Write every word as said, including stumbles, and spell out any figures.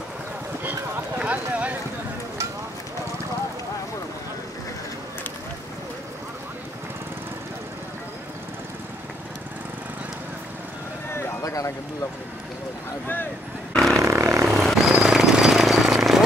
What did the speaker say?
அதை கணக்கு.